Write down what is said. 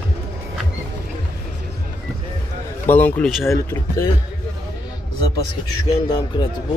Balon ключ hayli turibdi. Запаска tushgan, домкрат i.